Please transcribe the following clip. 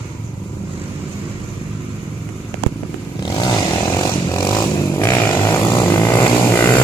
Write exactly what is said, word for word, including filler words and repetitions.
(no speech)